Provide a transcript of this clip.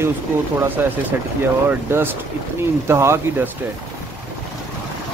उसको थोड़ा सा ऐसे सेट किया हुआ और डस्ट इतनी इंतहा की डस्ट है।